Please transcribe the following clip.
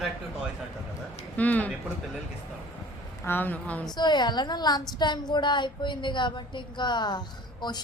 Interactive toys అంటారు కదా, అవి ఎప్పుడు పిల్లలకి ఇస్తా ఉంటారు. అవును అవును. సో ఎలానో లంచ్ టైం కూడా అయిపోయింది కాబట్టి ఇంకా.